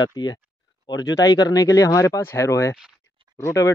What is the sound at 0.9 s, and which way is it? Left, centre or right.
Speech, left.